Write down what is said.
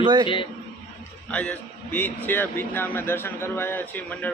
ભાઈ. આજે બીચ છે, બીચના અમે દર્શન કરવા આવ્યા છીએ મંડળ.